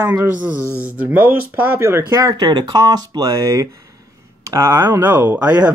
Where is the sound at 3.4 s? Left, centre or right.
Right.